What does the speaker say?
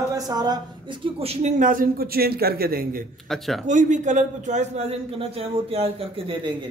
हुआ है सारा। इसकी कुशनिंग नाज़रीन को चेंज करके देंगे। अच्छा। कोई भी कलर पर चॉइस नाज़रीन करना चाहे वो तैयार करके दे देंगे।